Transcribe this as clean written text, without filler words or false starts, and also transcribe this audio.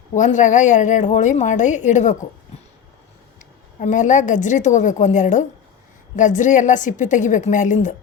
ಒಂದ್ರಾಗ ಎರಡೆರಡು ಹೋಳಿ ಮಾಡಿ ಇಡಬೇಕು. ಆಮೇಲೆ ಗಜ್ಜರಿ ತೊಗೋಬೇಕು ಒಂದೆರಡು. ಗಜ್ಜರಿ ಎಲ್ಲ ಸಿಪ್ಪೆ ತೆಗಿಬೇಕು ಮ್ಯಾಲಿಂದು.